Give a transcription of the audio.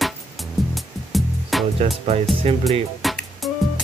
So just by simply